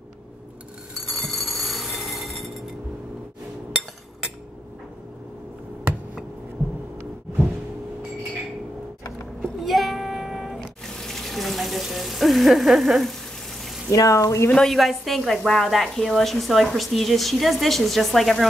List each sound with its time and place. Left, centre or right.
0.9 s a sound: centre
9.4 s child singing: centre
10.9 s water tap: centre
13.8 s speech: left
14.5 s a woman's voice: centre